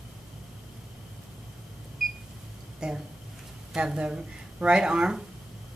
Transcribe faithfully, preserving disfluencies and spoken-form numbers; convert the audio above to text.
There. Have the right arm.